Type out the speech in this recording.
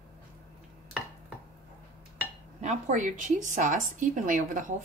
Now pour your cheese sauce evenly over the whole